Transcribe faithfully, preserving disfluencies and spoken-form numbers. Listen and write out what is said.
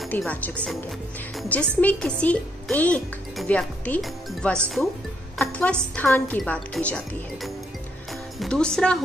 व्यक्तिवाचक संज्ञा, जिसमें किसी एक व्यक्ति, वस्तु अथवा स्थान की बात की जाती है। दूसरा।